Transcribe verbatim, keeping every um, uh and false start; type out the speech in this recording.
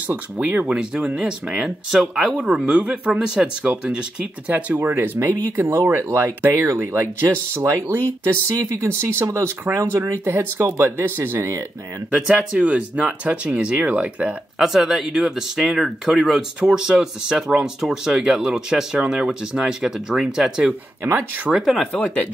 Looks weird when he's doing this, man. So I would remove it from this head sculpt and just keep the tattoo where it is. Maybe you can lower it like barely, like just slightly, to see if you can see some of those crowns underneath the head sculpt, but this isn't it, man. The tattoo is not touching his ear like that. Outside of that, you do have the standard Cody Rhodes torso. It's the Seth Rollins torso. You got little chest hair on there, which is nice. You got the dream tattoo. Am I tripping? I feel like that